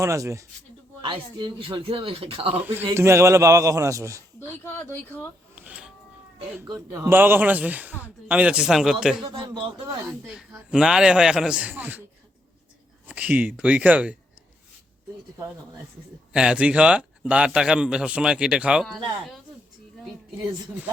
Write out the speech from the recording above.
কখন আসবে? আইসক্রিম কি শরীর খারাপ খাওয়া? তুমি আগে বলো বাবা কখন আসবে? দই খাওয়া, দই খাওয়া। 1 ঘন্টা। বাবা কখন আসবে? আমি যাচ্ছি স্নান করতে। কথা আমি বলতে পারি? না রে ভাই, এখন কি দই খাবে? তুই একটু খাওয়া না আমার আইসক্রিম। হ্যাঁ, তুই খাওয়া, দাদার টাকা সবসময় কেটে খাও। না, পিতৃ।